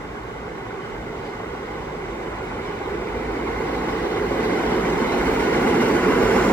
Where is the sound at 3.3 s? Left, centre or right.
Left.